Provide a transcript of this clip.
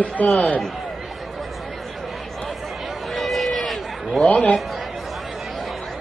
Time. Wrong up.